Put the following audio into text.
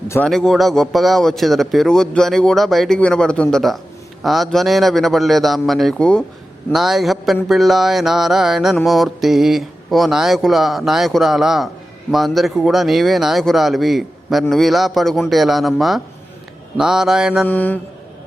ధ్వని కూడా గొప్పగా వచ్చేదట. పెరుగు ధ్వని కూడా బయటికి వినపడుతుందట. ఆ ధ్వని అయినా వినపడలేదా అమ్మ నీకు? నాయకప్పన్ పిళ్ళాయ్ నారాయణన్ మూర్తి, ఓ నాయకురాలా, మా అందరికీ కూడా నీవే నాయకురాలివి, మరి నువ్వు ఇలా పడుకుంటే ఎలానమ్మా? నారాయణన్.